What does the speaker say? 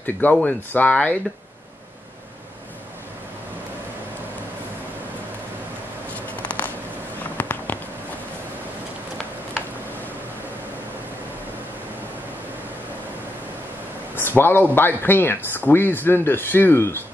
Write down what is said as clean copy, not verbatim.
To go inside. Swallowed by pants, squeezed into shoes.